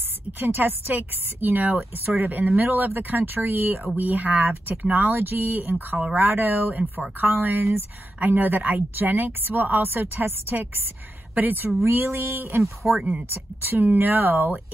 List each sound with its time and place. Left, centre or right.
0.3 s a woman's voice: right
11.9 s a woman's voice: right
12.8 s speech: centre
13.3 s a woman's voice: right